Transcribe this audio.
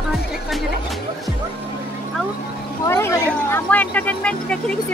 Check କରିନେବେ। ଆଉ bore ହେଇଗଲେଣି ଆମ ଏଣ୍ଟରଟେନମେଣ୍ଟ ଦେଖି ଦେଖି।